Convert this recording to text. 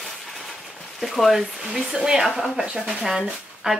Because recently, I'll put a picture if I can, I